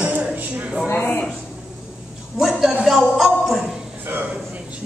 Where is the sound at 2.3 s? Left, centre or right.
Centre.